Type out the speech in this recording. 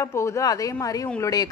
போகுது. அதே மாதிரி உங்களுடைய